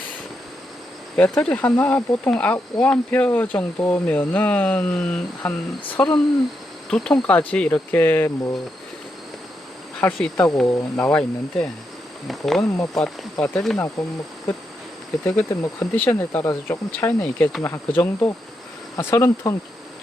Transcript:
배터리 하나 보통 5A 정도면은 한 32톤까지 이렇게 뭐 할 수 있다고 나와 있는데, 그거는 뭐 배터리나 뭐 그때그때 뭐 컨디션에 따라서 조금 차이는 있겠지만 한 그 정도, 한 30톤.